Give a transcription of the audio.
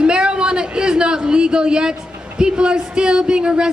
Marijuana is not legal yet. People are still being arrested.